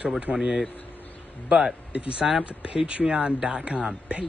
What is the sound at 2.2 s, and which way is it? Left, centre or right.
Speech, right.